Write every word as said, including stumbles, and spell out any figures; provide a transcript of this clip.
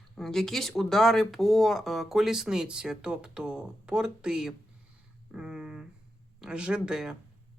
Якісь удари по е, колісниці, тобто порти, м, Ж Д.